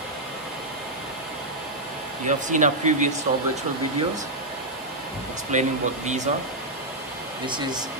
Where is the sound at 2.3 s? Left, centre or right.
Centre.